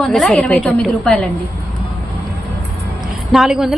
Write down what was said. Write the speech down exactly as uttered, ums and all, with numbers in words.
వందల ఇరవై తొమ్మిది రూపాయలండి. నాలుగు వందల.